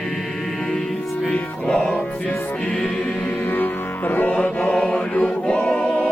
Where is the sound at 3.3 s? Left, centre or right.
Left.